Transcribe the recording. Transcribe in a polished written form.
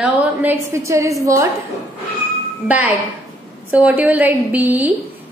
Now next picture is what? Bag. So what you will write? B.